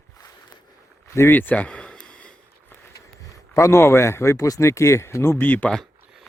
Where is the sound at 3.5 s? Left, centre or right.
Left.